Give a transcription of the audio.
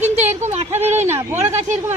কিন্তু এরকম আঠা বেরোয় না, বড় গাছে এরকম।